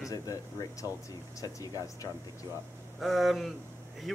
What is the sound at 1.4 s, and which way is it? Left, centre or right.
Speech, left.